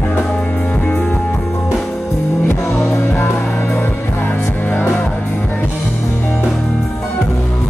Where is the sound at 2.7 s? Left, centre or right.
Left.